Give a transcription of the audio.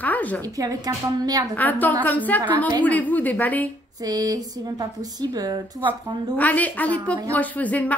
Et puis avec un temps de merde. Un temps comme ça, comment voulez-vous déballer? C'est même pas possible, tout va prendre l'eau. Allez, à l'époque, moi je faisais le